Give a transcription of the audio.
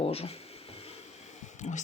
Ось.